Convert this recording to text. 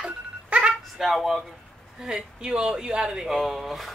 Skywalker. You out of there.